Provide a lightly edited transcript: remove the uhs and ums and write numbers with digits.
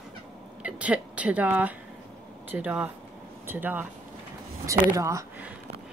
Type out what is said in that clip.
Ta-da, ta-da, ta-da, ta-da.